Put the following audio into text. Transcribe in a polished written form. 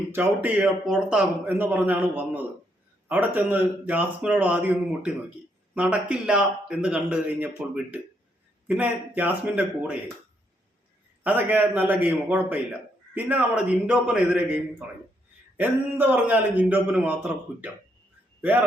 ചവിട്ടി പുറത്താകും എന്ന് പറഞ്ഞാണ് വന്നത്. അവിടെ ചെന്ന് ജാസ്മിനോട് ആദ്യം ഒന്ന് മുട്ടി നോക്കി, നടക്കില്ല എന്ന് കണ്ടു കഴിഞ്ഞപ്പോൾ വിട്ട്. പിന്നെ ജാസ്മിന്റെ കൂടെയായി. അതൊക്കെ നല്ല ഗെയിം, കുഴപ്പമില്ല. പിന്നെ നമ്മുടെ ജിൻഡോപ്പനെതിരെ ഗെയിം തുടങ്ങി. എന്ത് പറഞ്ഞാലും ജിന്റോപ്പന് മാത്രം കുറ്റം, വേറെ.